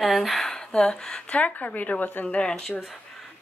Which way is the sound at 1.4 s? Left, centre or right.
Left.